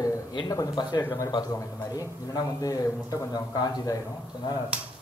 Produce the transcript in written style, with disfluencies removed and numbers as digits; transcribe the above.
எண்ணெய் கொஞ்சம் பசையாக இருக்கிற மாதிரி பார்த்துக்கோங்க இந்த மாதிரி. இல்லைன்னா வந்து முட்டை கொஞ்சம் காஞ்சி இதாயிரும். ஸோ அதனால்.